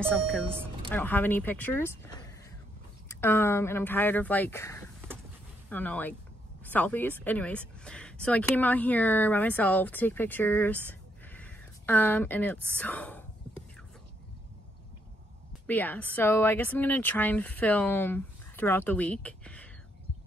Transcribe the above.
Myself because I don't have any pictures. And I'm tired of, like, I don't know, like selfies. Anyways, so I came out here by myself to take pictures. And it's so beautiful. But yeah, so I guess I'm gonna try and film throughout the week.